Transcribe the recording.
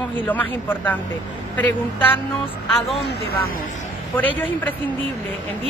Y lo más importante, preguntarnos a dónde vamos. Por ello es imprescindible en